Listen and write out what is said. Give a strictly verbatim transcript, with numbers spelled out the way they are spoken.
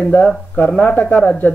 ಕರ್ನಾಟಕ ರಾಜ್ಯದ.